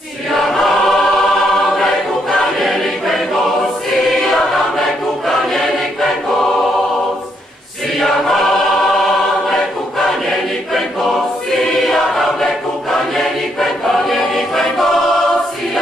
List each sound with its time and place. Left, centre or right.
0.3 s choir: centre
2.6 s choir: centre
11.6 s choir: centre